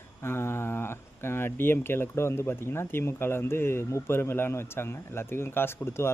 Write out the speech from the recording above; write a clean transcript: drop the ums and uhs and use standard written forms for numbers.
டிஎம்கேல கூட வந்து பார்த்திங்கன்னா திமுகவில் வந்து முப்பெரும் விழான்னு வச்சாங்க. எல்லாத்துக்கும் காசு கொடுத்து.